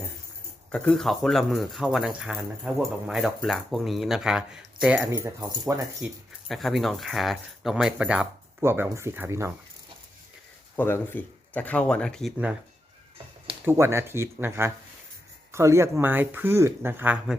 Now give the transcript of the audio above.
ก็คือเขาคนละมือเข้าวันอังคารนะคะพวกดอกไม้ดอกกุหลาบพวกนี้นะคะ แต่อันนี้จะเข้าทุกวันอาทิตย์นะคะ พี่น้องคะดอกไม้ประดับพวกแบบนี้สิค่ะพี่น้อง พวกแบบนี้สิจะเข้าวันอาทิตย์นะ ทุกวันอาทิตย์นะคะ เขาเรียกไม้พืชนะคะ